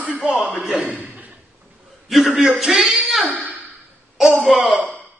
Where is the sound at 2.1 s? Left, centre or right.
Centre.